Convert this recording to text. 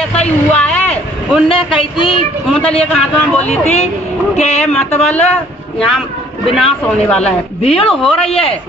ऐसा ही हुआ है। उनने कही थी, मतलब एक हाथ में बोली थी कि मतलब यहाँ विनाश होने वाला है, भीड़ हो रही है।